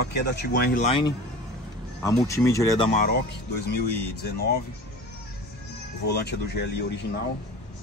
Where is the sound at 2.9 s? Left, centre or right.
Left.